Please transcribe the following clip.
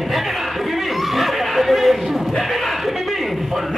Ebimi. Ebimi. Ebimi.